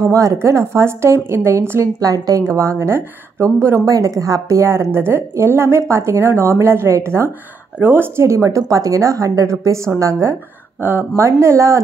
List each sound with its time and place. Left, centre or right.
0.0 s a woman's voice: right
2.0 s a woman's voice: right
2.5 s a woman's voice: right
8.3 s a woman's voice: right
10.8 s a woman's voice: right